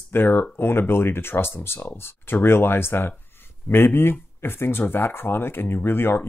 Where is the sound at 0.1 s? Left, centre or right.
Left.